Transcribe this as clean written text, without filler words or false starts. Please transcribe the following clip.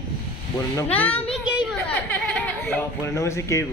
বোনের নাম না, আমি কেই বলা। বোনের নাম হচ্ছে কেইবো।